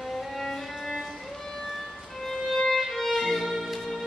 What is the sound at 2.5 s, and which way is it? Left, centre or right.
Violin, centre.